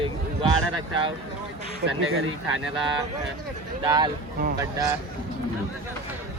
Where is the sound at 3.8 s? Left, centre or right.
Centre.